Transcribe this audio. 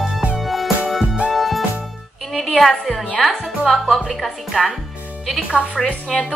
Ini dia hasilnya setelah aku aplikasikan. Jadi coveragenya itu